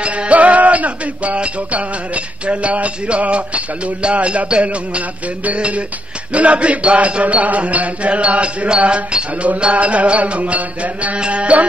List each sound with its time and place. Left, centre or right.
0.0 s music: right